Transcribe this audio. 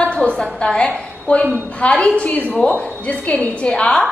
हो सकता है कोई भारी चीज हो जिसके नीचे आप।